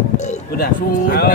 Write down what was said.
Udah. Sudah.